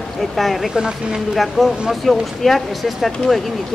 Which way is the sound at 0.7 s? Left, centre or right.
Centre.